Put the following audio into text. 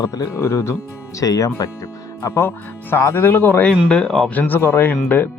ഒരു ഇതും ചെയ്യാൻ പറ്റും. അപ്പോൾ സാധ്യതകൾ കുറേ ഉണ്ട്, ഓപ്ഷൻസ് കുറേ ഉണ്ട്.